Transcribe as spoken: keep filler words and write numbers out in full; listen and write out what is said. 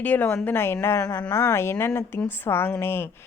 வீடியோவில் வந்து நான் என்னென்னா என்னென்ன திங்ஸ் வாங்கினேன்.